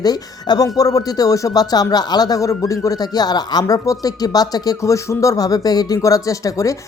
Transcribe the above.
দেই এবং পরবর্তীতে ওইসব বাচ্চা আমরা আলাদা করে ব্রুডিং করে থাকি। আর আমরা প্রত্যেকটি বাচ্চাকে খুবই সুন্দরভাবে প্যাকেটিং করার চেষ্টা করি।